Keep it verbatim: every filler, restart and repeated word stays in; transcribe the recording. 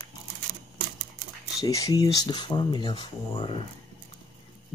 So if you use the formula for